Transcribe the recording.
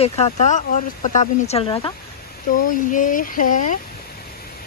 देखा था और पता भी नहीं चल रहा था। तो ये है।